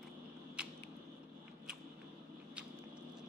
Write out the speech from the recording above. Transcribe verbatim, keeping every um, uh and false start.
(no speech)